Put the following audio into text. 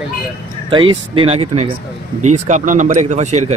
23। देना कितने का? 20 का। अपना नंबर एक दफ़ा शेयर करें।